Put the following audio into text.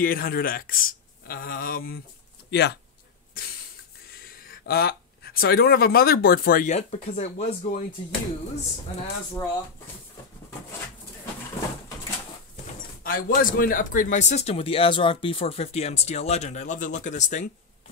5800X. Yeah. So I don't have a motherboard for it yet because I was going to use an ASRock. I was going to upgrade my system with the ASRock B450M Steel Legend. I love the look of this thing.